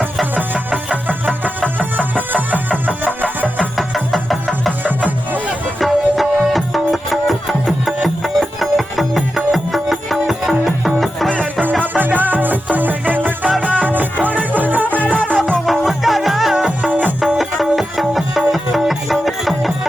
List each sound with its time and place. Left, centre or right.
0.3 s music: right
3.8 s music: centre
4.8 s music: right
5.8 s music: centre
11.8 s music: right
15.6 s music: centre
16.9 s music: right
17.3 s music: centre